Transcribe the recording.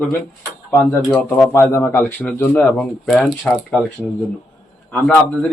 করবেন পাঞ্জাবি অথবা পায়জামা কালেকশনের জন্য এবং প্যান্ট শার্ট কালেকশনের জন্য। আমরা আপনাদের।